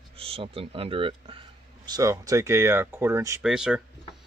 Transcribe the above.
Something under it. So take a 1/4 inch spacer.